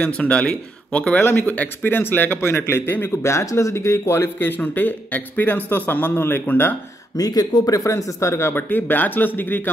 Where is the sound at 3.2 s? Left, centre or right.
Left.